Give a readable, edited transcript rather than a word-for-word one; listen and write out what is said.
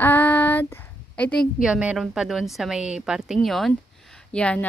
At I think yun, meron pa doon sa may parting yon. Yan.